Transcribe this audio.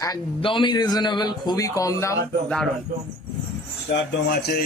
একদমই রিজনেবল, খুবই কম দাম, দারুণ। স্টারডোম আছে।